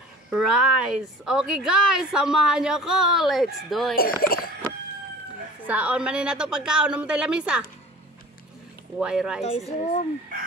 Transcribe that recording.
Rice. Okay guys, samahan niyo ako. Let's do it. Saon man ni nato pagkaon naman tayo lamisa. Why rice, guys?